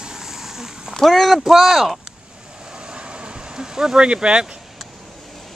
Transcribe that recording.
Put it in a pile. We'll bring it back.